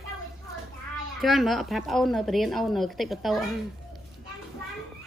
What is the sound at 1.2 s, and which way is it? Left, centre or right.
A woman's voice, centre.